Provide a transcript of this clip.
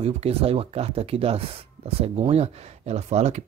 Viu? Porque saiu a carta aqui da cegonha, ela fala que